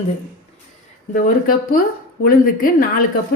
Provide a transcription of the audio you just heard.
இந்த 1 cup உளுந்துக்கு 4 cup.